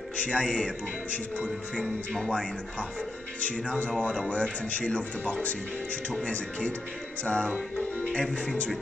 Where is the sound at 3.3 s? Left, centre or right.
Left.